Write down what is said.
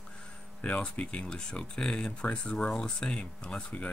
They all speak English okay, and prices were all the same, unless we got